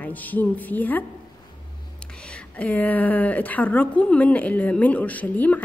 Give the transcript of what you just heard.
عايشين فيها. اتحركوا من أورشليم.